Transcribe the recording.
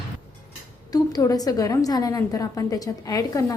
तूप थोडंसं गरम झाल्यानंतर आपण त्याच्यात ॲड करणार.